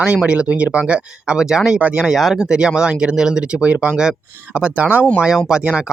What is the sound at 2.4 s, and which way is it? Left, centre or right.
Speech, centre.